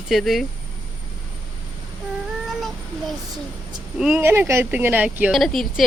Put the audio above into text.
ഇങ്ങനെ കഴുത്ത് ഇങ്ങനെ ആക്കിയോ? ഇങ്ങനെ തിരിച്ച്.